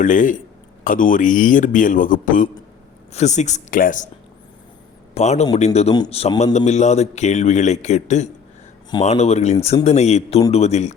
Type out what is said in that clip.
அது ஒரு இயற்பியல் வகுப்பு, ஃபிசிக்ஸ் கிளாஸ். பாடம் முடிந்ததும் சம்பந்தமில்லாத கேள்விகளை கேட்டு மாணவர்களின் சிந்தனையை தூண்டுவதில்.